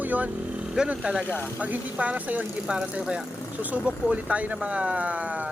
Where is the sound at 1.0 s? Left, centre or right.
Centre.